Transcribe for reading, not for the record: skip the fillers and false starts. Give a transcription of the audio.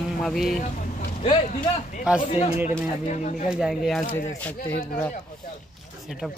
हम अभी 5-6 मिनट में अभी निकल जाएंगे यहाँ से। देख सकते हैं पूरा सेटअप।